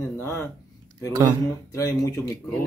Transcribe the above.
Nada, pero trae mucho microbio.